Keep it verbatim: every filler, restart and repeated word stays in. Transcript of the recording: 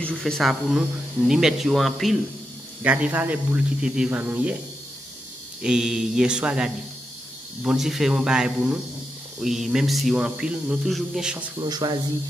Toujou fè sa pou nou, ni mèt yo anpil. Gade valè boul ki te devan nou yè. E yè swa gade. Bondye fè yon bagay pou nou. E menm si yo anpil, nou toujou gen chans pou nou chwazi.